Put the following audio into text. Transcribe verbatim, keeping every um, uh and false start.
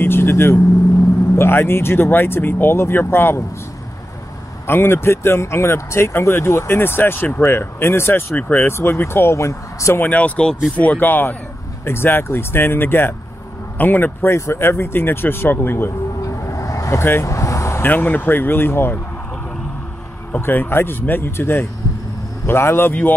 Need you to do. But I need you to write to me all of your problems. I'm going to put them, I'm going to take, I'm going to do an intercession prayer, intercessory prayer. It's what we call when someone else goes before God. Exactly. Stand in the gap. I'm going to pray for everything that you're struggling with. Okay? And I'm going to pray really hard. Okay? I just met you today. But I love you all.